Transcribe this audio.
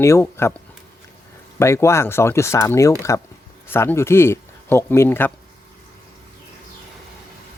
นิ้วครับ ใบกว้าง 2.3 นิ้วครับ สันอยู่ที่ 6 มิลครับ